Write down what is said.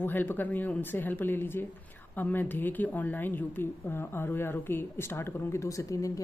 वो हेल्प कर रही हैं, उनसे हेल्प ले लीजिए। अब मैं ध्येय की online UP RO की स्टार्ट करूँगी 2 से 3 दिन के।